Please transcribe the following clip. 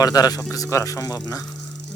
দ্বারা সব কিছু করা সম্ভব না।